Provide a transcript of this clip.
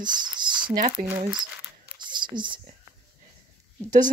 Snapping noise. Doesn't.